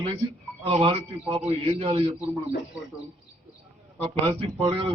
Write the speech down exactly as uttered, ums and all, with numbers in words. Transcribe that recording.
లేచి అలా వాడితే పాపం ఏం చేయాలి ఎప్పుడు మనం మున్సిపాలిటీ వాళ్ళు ఆ ప్లాస్టిక్ పడగ.